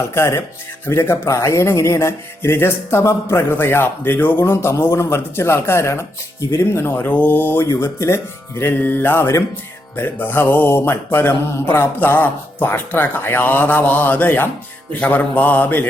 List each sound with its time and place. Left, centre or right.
0.1 s speech: left
6.5 s music: left